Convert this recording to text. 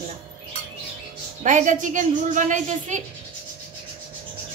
ভাই এটা chicken roll বানাইতেছি।